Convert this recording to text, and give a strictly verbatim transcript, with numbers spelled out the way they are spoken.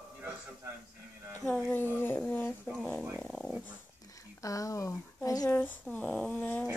You know, sometimes Amy and I How do you get me for my nails? Oh. Those are small nails.